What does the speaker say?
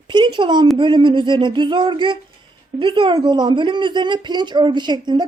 Pirinç olan bölümün üzerine düz örgü, düz örgü olan bölümün üzerine pirinç örgü şeklinde.